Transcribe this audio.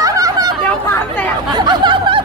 เดี๋ยวความแตก